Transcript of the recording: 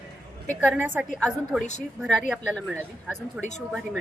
ते करण्यासाठी अजून थोडीशी भरारी आपल्याला मिळावी, अजून थोडीशी उभारी मिळावी.